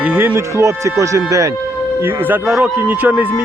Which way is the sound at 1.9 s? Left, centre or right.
Right.